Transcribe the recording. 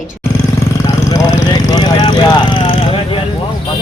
1911.